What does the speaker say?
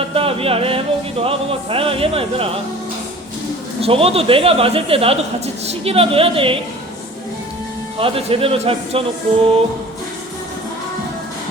갔다 위아래 해보기도 하고 막 다양하게 해봐, 얘들아. 적어도 내가 맞을 때 나도 같이 치기라도 해야 돼. 가드 제대로 잘 붙여놓고.